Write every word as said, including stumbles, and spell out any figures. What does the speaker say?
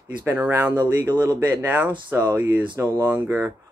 He's been around the league a little bit now, so he is no longer